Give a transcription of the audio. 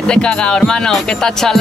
Te cagado, hermano, que está.